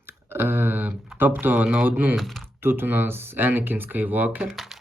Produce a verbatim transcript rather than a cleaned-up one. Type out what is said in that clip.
Е, тобто на одну тут у нас Енакін Скайвокер.